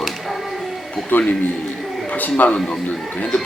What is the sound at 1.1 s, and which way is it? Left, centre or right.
A man's voice, left.